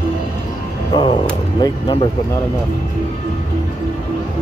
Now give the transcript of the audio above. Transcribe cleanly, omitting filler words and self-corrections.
Oh, late numbers, but not enough.